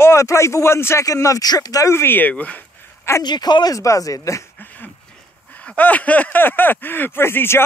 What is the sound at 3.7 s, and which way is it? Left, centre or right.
Speech, left.